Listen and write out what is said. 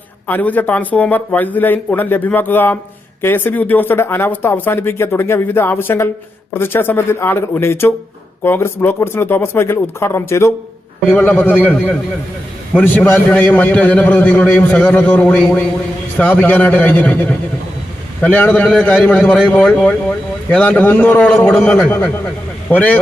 അനുവദിച്ച ട്രാൻസ്ഫോമർ, വൈദ്യുതി ലൈൻ ഉടൻ ലഭ്യമാക്കുക, കെഎസ്ഇബി ഉദ്യോഗസ്ഥരുടെ അനാസ്ഥ അവസാനിപ്പിക്കുക തുടങ്ങിയ വിവിധ ആവശ്യങ്ങൾ പ്രതിഷേധ സമരത്തിൽ ആളുകൾ ഉന്നയിച്ചു. Congress block president Thomas Michael ഉദ്ഘാടനം ചെയ്തു. കുടിവെള്ള പദ്ധതികൾ മുനിസിപ്പാലിറ്റിയുടെയും മറ്റ് ജനപ്രതിനിധികളുടെയും സഹകരണത്തോടുകൂടി സ്ഥാപിക്കാനായിട്ട് കഴിഞ്ഞിട്ടുണ്ട്. കല്യാണത്തണ്ടിലെ കാര്യമെടുത്ത് പറയുമ്പോൾ ഏതാണ്ട് 300-ഓളം കുടുംബങ്ങൾ ഒരേ.